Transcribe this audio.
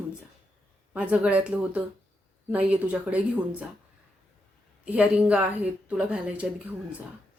जा. माझं गळ्यातलं होतं, नाही आहे तुझ्याकडे, घेऊन जा. ह्या रिंगा आहेत, तुला घालायच्यात, घेऊन जा.